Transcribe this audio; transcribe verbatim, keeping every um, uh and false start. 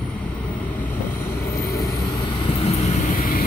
(no speech)